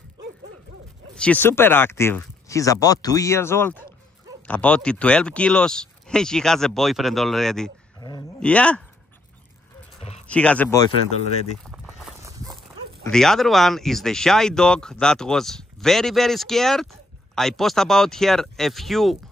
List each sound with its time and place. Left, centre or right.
1.1 s speech: centre
8.0 s a sound: centre
8.4 s speech: centre
9.9 s a sound: left
10.2 s speech: centre
11.6 s vehicle: centre
13.0 s speech: centre